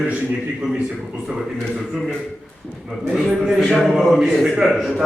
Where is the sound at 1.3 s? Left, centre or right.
Centre.